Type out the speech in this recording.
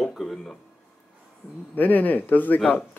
Gewinde. Nee, nee, nee, das ist egal. Ne?